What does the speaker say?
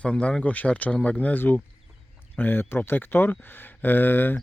Fandango, siarczan magnezu, protektor.